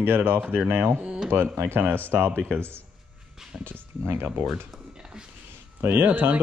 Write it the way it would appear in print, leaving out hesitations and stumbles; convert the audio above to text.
Get it off with your nail, but I kind of stopped because I got bored. Yeah. But yeah, time to.